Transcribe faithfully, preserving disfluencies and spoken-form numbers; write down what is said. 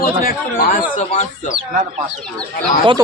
পাঁচশো পাঁচশো। কত?